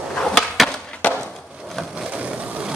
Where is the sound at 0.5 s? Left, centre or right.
Centre.